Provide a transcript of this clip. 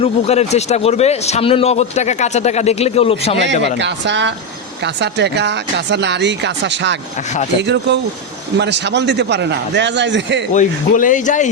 উপকারের চেষ্টা করবে, সামনে নগদ টাকা কাঁচা টাকা দেখলে কেউ লোভ সামলাইতে পারে না। কাঁচা কাঁচা টাকা, কাঁচা নারী, কাঁচা শাক, এগুলো কেউ মানে সামাল দিতে পারে না, দেখা যায় যে ওই গলেই যায়।